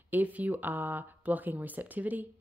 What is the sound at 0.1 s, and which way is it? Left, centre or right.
Speech, right.